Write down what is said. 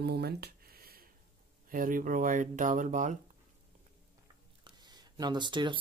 Movement. Here we provide dowel bar. Now the stirrups.